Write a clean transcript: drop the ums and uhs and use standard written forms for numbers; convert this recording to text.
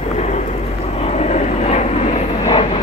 (no speech)